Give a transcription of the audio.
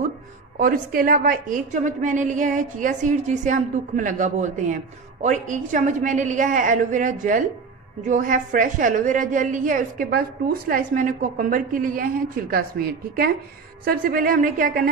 और उसके अलावा 1 चम्मच मैंने लिया है चिया सीड, जिसे हम तुख मलंगा बोलते हैं, और 1 चम्मच मैंने लिया है aloe vera gel, जो है fresh aloe vera gel ली है। उसके बाद 2 स्लाइस मैंने कोकम्बर के लिए हैं छिलका समेत, ठीक है। सबसे पहले हमने क्या करना है,